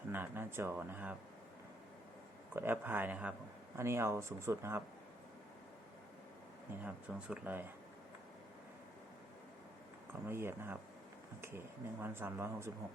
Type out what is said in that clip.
ขนาดหน้าจอนะครับ กด Apply นะครับ อันนี้เอาสูงสุดนะครับ นี่นะครับ สูงสุดเลย ความละเอียดนะครับ โอเค 1366